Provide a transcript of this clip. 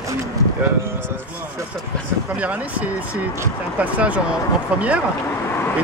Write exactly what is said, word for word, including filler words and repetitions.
Euh, cette, cette première année, c'est un passage en, en première. Et